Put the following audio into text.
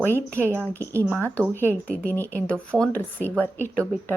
ವೈದ್ಯೆಯಾಗಿ ಈ ಮಾತು ಹೇಳ್ತಿದ್ದೀನಿ ಎಂದು ಫೋನ್ ರಿಸೀವರ್ ಇಟ್ಟು ಬಿಟ್ಟಳು.